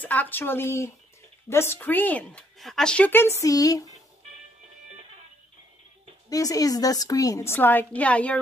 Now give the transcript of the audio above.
Actually the screen. As you can see, this is the screen. It's like, yeah, you're